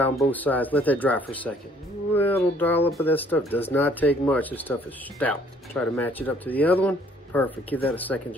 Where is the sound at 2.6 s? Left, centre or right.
Centre.